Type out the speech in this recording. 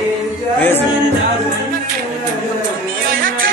Amazing.